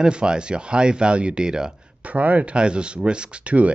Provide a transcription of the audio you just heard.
Identifies your high-value data, prioritizes risks to